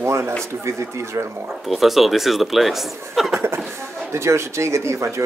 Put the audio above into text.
Wanted us to visit Israel more. Professor, this is the place. 这就是这个地方，就。